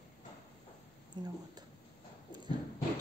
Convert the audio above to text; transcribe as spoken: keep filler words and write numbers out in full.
Ну вот.